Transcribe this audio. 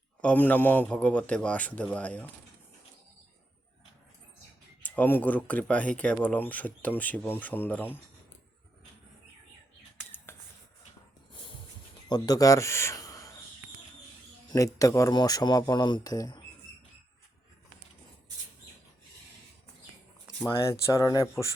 ওম নমো ভগবতে বাসুদেবায়। ওম গুরু কৃপা হি কেবলম সত্যম শিবম সুন্দরম। অধ্যকার নিত্যকর্ম সমাপনান্তে মায়ের চরণে পুষ্প।